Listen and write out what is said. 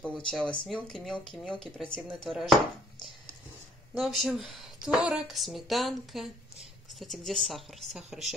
Получалось мелкий, мелкий, мелкий противный творожок. Ну, в общем, творог, сметанка. Кстати, где сахар? Сахар еще.